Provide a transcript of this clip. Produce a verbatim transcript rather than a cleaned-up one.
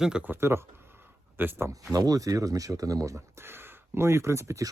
Будинках, квартирах, десь там. На вулиці її розміщувати не можна. Ну і в принципі ті, що